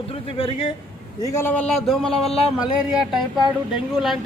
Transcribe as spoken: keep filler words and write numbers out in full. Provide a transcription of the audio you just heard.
ఉధృతి పెరిగి ఈగల వల్ల, దోమల వల్ల malaria, typhoid, dengue లాంటి.